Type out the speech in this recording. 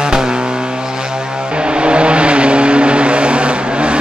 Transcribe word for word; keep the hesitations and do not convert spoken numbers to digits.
(no speech)